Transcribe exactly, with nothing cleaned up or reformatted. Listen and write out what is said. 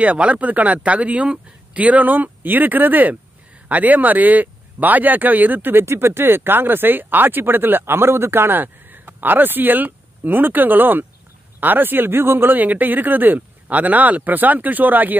வளர்ப்பதற்கான தகுதியும் திறனும் இருக்கிறது. அதே மாதிரி பாஜகவை எதிர்த்து வெற்றி பெற்று காங்கிரஸை ஆட்சி படத்தில் அமர்வதற்கான அரசியல் நுணுக்கங்களும் அரசியல் வியூகங்களும் என்கிட்ட இருக்கிறது. அதனால் பிரசாந்த் கிஷோர் ஆகிய